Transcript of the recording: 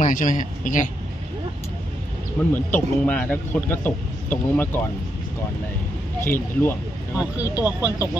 มาใช่ไหมฮะเป็นไง มันเหมือนตกลงมาแล้วคนก็ตกลงมาก่อนในเครนจะร่วง อ๋อคือตัวคนตกล